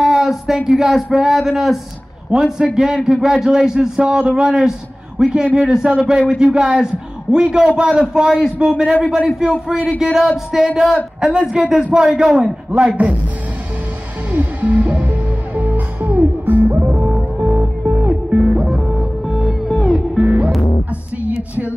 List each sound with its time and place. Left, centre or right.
0.0 s speech: centre
2.7 s a man's voice: centre; by 13.1 s right
14.3 s music: right
17.8 s music: right
18.4 s music: centre
20.2 s music: right